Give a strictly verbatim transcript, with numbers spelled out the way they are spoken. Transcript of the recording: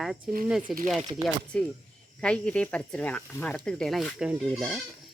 சின்ன செடியாக செடியாக வச்சு கைக்கிட்டே பறிச்சிருவேன் நான். மரத்துக்கிட்டேலாம் இருக்க வேண்டியதில்லை.